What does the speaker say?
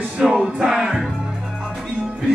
Showtime.